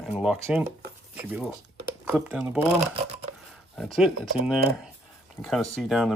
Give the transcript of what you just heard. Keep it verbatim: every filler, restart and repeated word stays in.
And locks in. Should be a little clip down the bottom. That's it, it's in there. You can kind of see down the